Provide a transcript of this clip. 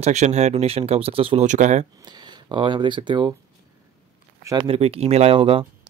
Section है donation का वो सक्सेसफुल हो चुका है। और यहाँ पे देख सकते हो शायद मेरे को एक ईमेल आया होगा।